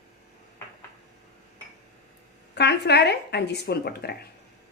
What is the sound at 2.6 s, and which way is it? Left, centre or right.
A woman's voice, left.